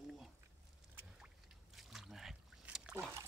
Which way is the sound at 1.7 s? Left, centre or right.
Centre.